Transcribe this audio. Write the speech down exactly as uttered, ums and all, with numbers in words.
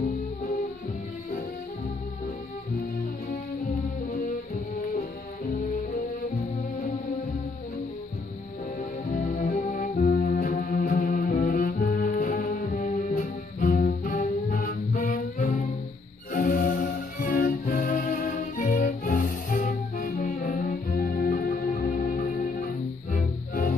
(no speech)